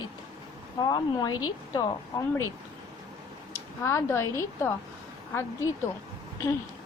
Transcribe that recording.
অমৃত অমৃত। আদয়রিত আদৃত।